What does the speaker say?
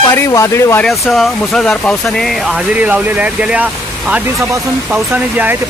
दुपारी वादळी वाऱ्यासह मुसळधार पावसाने हजेरी लावलेल्या आहेत. गेल्या 8 दिवसापासून पावसाने जे आहे ते.